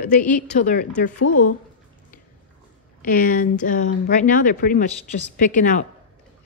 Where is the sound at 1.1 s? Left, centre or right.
Left.